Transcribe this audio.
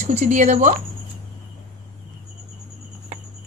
কুচি দিয়ে দেবো।